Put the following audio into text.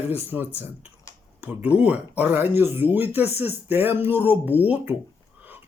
Сервісного центру. По-друге, організуйте системну роботу.